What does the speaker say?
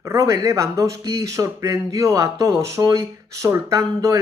Robert Lewandowski sorprendió a todos hoy soltando el